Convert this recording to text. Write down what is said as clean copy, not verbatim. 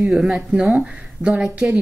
Maintenant, dans laquelle